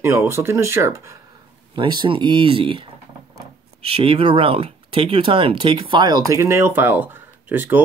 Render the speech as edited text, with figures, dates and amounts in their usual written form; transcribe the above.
You know, something that's sharp. Nice and easy. Shave it around. Take your time. Take a file. Take a nail file. Just go.